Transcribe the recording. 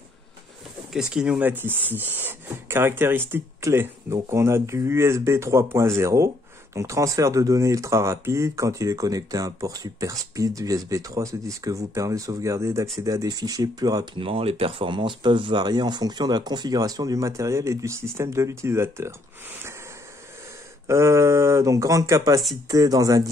Qu'est-ce qu'ils nous mettent ici? Caractéristiques clés. Donc on a du USB 3.0. Donc transfert de données ultra rapide. Quand il est connecté à un port Super Speed USB 3, ce disque vous permet de sauvegarder et d'accéder à des fichiers plus rapidement. Les performances peuvent varier en fonction de la configuration du matériel et du système de l'utilisateur. Donc grande capacité dans un